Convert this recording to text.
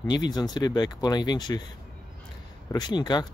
Nie widząc rybek po największych roślinkach.